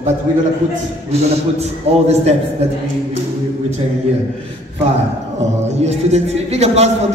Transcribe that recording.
But we're gonna put all the steps that we train here. Five. Oh, your students, big applause for.